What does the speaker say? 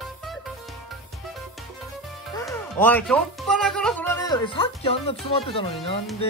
おい、ちょっぱなからそらねえだろ。さっきあんな詰まってたのになんで。